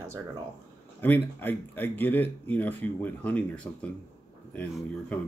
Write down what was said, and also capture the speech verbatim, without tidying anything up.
Hazard at all. I mean, I, I get it, you know, if you went hunting or something and you were coming